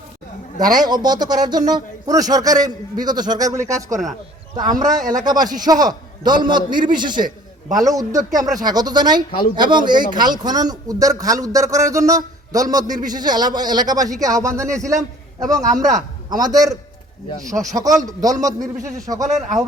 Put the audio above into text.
ধারায় অব্যাহত করার জন্য কোনো সরকারের বিগত সরকারগুলি কাজ করে না। তো আমরা এলাকাবাসী সহ দলমত নির্বিশেষে ভালো উদ্যোগকে আমরা স্বাগত জানাই এবং এই খাল খনন উদ্ধার, খাল উদ্ধার করার জন্য দলমত নির্বিশেষে এলাকাবাসীকে আহ্বান জানিয়েছিলাম এবং আমরা আমাদের সকল দলমত নির্বিশেষে সকলের আহ্বান।